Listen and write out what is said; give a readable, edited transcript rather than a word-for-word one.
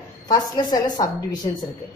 ஃபர்ஸ்ட்ல சில சப்டிவிஷன்ஸ் இருக்கு.